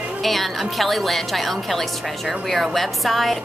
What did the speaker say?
And I'm Kelly Lynch. I own Kelly's Treasure. We are a website, a